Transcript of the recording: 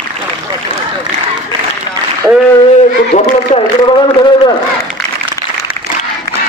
ए, झोपलात का? इकडे बघा ना सगळेजण.